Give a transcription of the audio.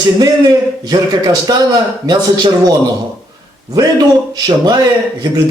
Насінини гіркокаштана м'ясо-червоного, виду, що має гібридизацію.